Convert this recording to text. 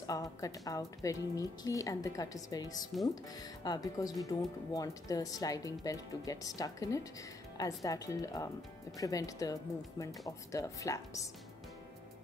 Are cut out very neatly and the cut is very smooth because we don't want the sliding belt to get stuck in it, as that will prevent the movement of the flaps.